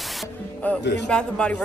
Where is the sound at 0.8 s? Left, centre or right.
Left.